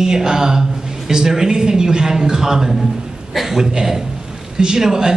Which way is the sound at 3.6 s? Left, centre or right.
Centre.